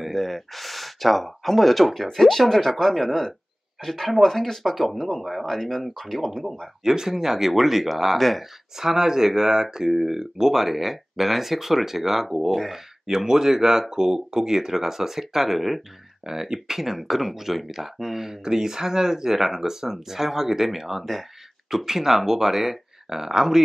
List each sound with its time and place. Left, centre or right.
0.0 s speech: centre
6.8 s speech: centre
8.2 s speech: centre
8.7 s speech: centre
13.0 s speech: centre
16.3 s speech: centre
18.4 s speech: right; by 21.3 s centre
21.6 s speech: centre